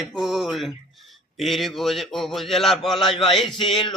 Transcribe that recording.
ফুল পীরগঞ্জ উপজেলার পলাশবাড়ী ছিল।